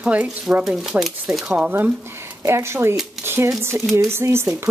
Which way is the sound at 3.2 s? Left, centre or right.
Right.